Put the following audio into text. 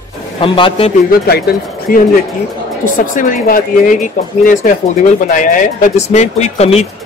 हम बात करें प्रेडेटर ट्राइटन 300 की, तो सबसे बड़ी बात यह है कि कंपनी ने इसको अफोर्डेबल बनाया है, बट इसमें कोई कमी।